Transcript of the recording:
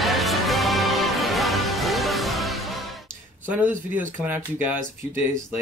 So I know this video is coming out to you guys a few days late.